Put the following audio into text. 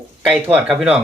ไก่ทอดครับพี่น้อง